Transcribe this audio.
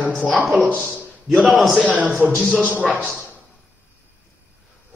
Am for Apollos. The other one say, I am for Jesus Christ.